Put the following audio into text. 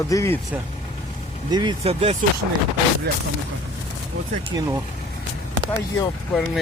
Дивіться. Дивіться, де сошник. Ой, бляха-муха. Оце кіно. Та йоперний.